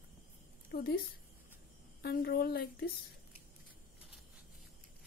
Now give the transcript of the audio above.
To this and roll like this.